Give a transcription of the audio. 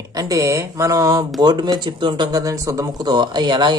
అంటే మనం బోర్డు మీద చెప్తూ ఉంటాం కదండి శుద్ధ ముక్కుతో, అవి ఎలా.